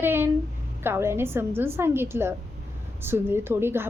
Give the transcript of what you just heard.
करेन, कावळ्याने समजून सांगितलं. सुंदरी थोडी.